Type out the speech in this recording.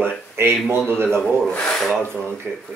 E il mondo del lavoro, tra l'altro anche.